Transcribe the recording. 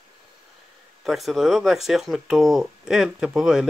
Κοιτάξτε εδώ, εντάξει, έχουμε το L και από εδώ L.